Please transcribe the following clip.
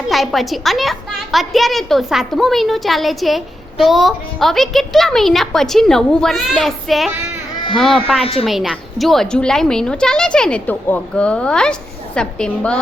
થાય પછી. અને અત્યારે તો સાતમો મહિનો ચાલે છે, તો હવે કેટલા મહિના પછી નવું વર્ષ બેસશે? હા, 5 મહિના. જુઓ, જુલાઈ મહિનો ચાલે છે ને, તો ઓગસ્ટ, સપ્ટેમ્બર.